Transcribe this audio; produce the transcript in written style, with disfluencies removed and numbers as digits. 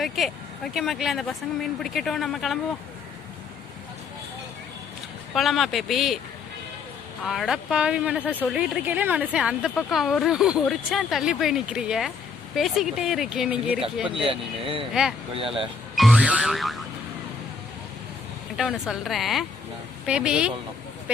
Okay okay மக்களே, அந்த பசங்க மீன் பிடிக்கட்டும், நம்ம கிளம்புவோம். போலாமா பேபி? அடப்பாவி மனுஷன், சொல்லிட்டு இருக்கேனே மனுஷன், அந்த பக்கம் ஒரு ஒரு சேன் தள்ளி போய் நிக்கிறீங்க, பேசிக்கிட்டே இருக்கேன், நீங்க இருக்கீங்க. பண்ணலையா நீனு? ஏ. கொய்யால. என்கிட்ட ஒன்று சொல்றேன் பேபி. சொல்லணும்.